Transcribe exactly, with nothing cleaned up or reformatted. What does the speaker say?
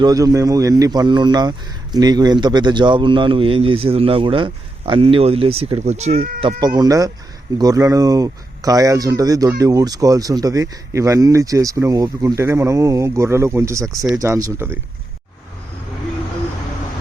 ఈరోజు మేము ఎన్ని పనులున్నా, నీకు ఎంత పెద్ద జాబ్ ఉన్నా, నువ్వు ఏం చేసేది ఉన్నా కూడా అన్నీ వదిలేసి ఇక్కడికి వచ్చి తప్పకుండా గొర్రెలను కాయాల్సి ఉంటుంది, దొడ్డి ఊడ్చుకోవాల్సి ఉంటుంది. ఇవన్నీ చేసుకునే ఓపిక ఉంటేనే మనము గొర్రెలో కొంచెం సక్సెస్ అయ్యే ఛాన్స్ ఉంటుంది.